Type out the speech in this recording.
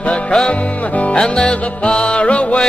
Come, and there's a far away.